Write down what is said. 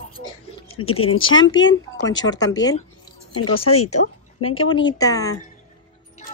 Aquí tienen Champion con short también en rosadito. Ven qué bonita.